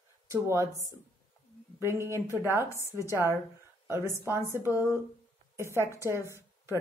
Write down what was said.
towards bringing in products which are responsible, effective.